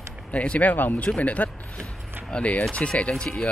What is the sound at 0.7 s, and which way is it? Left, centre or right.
Speech, left.